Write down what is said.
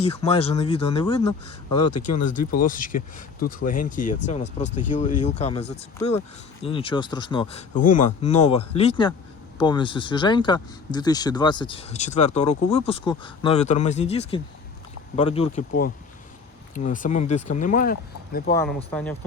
Їх майже на відео не видно, але отакі у нас дві полосочки тут легенькі є. Це у нас просто гілками зацепили і нічого страшного. Гума нова літня, повністю свіженька, 2024 року випуску, нові тормозні диски, бордюрки по самим дискам немає, в непоганому стані автомобіль.